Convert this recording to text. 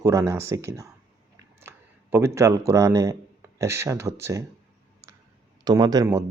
কোরআনে আছে কিনা। পবিত্র আল কোরআনে এরশাদ হচ্ছে, তোমাদের মধ্যে।